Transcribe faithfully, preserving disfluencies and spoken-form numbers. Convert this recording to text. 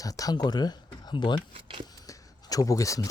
자, 탄 거를 한번 줘보겠습니다.